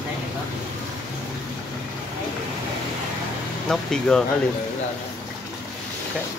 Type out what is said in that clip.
Nóc Tiger hả Liêm?